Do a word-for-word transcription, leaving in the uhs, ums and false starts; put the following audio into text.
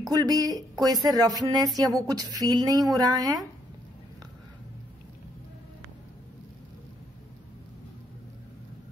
बिल्कुल भी कोई से रफनेस या वो कुछ फील नहीं हो रहा है।